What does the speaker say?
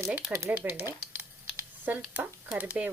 ಕಡಲೆಬೇಳೆ, ಸ್ವಲ್ಪ ಕರಿಬೇವು.